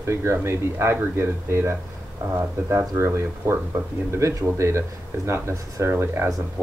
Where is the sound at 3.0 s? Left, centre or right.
Right.